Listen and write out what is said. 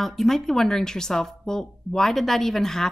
You might be wondering to yourself, well, why did that even happen?